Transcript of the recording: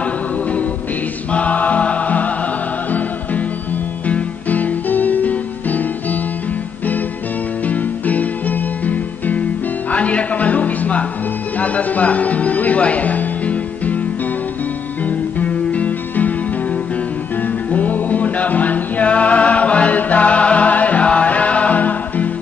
Lukisma? Anira kama lukisma na tasba lui waia? Kuna man yabal tara ra.